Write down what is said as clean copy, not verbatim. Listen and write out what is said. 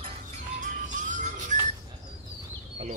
Hello.